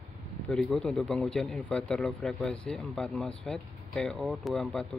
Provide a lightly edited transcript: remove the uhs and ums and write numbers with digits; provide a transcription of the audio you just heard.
Berikut untuk pengujian inverter low frekuensi 4 MOSFET TO247.